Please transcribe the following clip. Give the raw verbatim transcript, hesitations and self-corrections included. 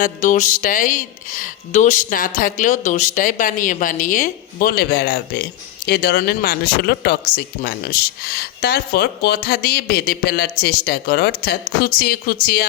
দোষটাই, দোষ না থাকলেও দোষটাই বানিয়ে বানিয়ে বলে বেড়াবে। এ ধরনের মানুষ হলো টক্সিক মানুষ। তারপর কথা দিয়ে বেঁধে ফেলার চেষ্টা করো, অর্থাৎ খুঁচিয়ে খুঁচিয়ে।